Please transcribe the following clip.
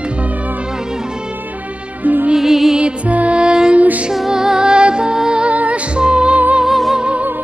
你怎舍得说？